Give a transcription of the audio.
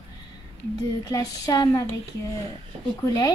De classe CHAM au collège.